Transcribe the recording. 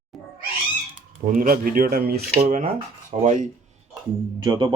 বন্ধুরা, ভিডিওটা মিস করবে না সবাই, যত।